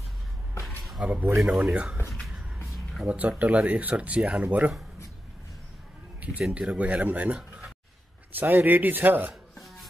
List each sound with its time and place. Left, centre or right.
1.0 s speech: centre
1.4 s speech: centre
1.7 s speech: centre
2.2 s a sound: centre
3.1 s speech: right
6.7 s speech: right